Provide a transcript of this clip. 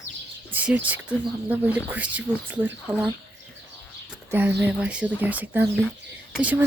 Dışarı çıktığım anda böyle kuş cıvıltıları falan gelmeye başladı. Gerçekten bir yaşamın.